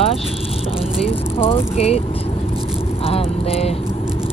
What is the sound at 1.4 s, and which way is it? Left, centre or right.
Speech, left.